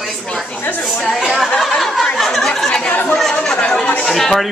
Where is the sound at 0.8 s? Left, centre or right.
Centre.